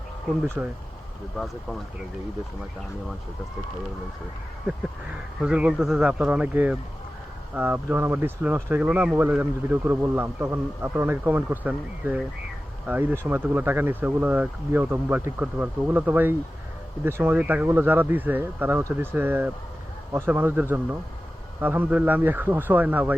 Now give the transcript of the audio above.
কোন বিষয়ে? যে বাজে কমেন্ট করে যে ঈদের সময় টাকা নিয়ে মানুষের কাছ থেকে খাইয়ে ফেলাইছে। হুজুর বলতেছে যে আপনারা অনেকে যখন আমার ডিসপ্লে নষ্ট হয়ে গেল না মোবাইলে, আমি ভিডিও করে বললাম, তখন আপনারা অনেকে কমেন্ট করছেন যে ঈদের সময় এতগুলো টাকা নিচ্ছে, ওগুলো দিয়েও তো মোবাইল ঠিক করতে পারতো। ওগুলো তো ভাই ঈদের সময় যে টাকাগুলো যারা দিছে তারা হচ্ছে দিছে অসহায় মানুষদের জন্য। আলহামদুলিল্লাহ আমি এখন অসহায় না ভাই।